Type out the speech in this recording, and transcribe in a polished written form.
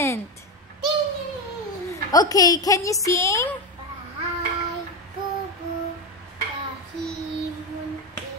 Okay, can you sing? Bahay kubo, bahay munti.